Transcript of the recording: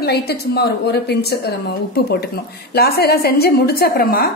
லைட்டா சும்மா ஒரு பிஞ்சு நம்ம உப்பு போட்டுக்கணும். லாஸ்டா எல்லாம் செஞ்சு முடிச்ச அப்புறமா.